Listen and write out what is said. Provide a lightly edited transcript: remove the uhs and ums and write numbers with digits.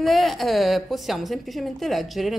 Possiamo semplicemente leggere le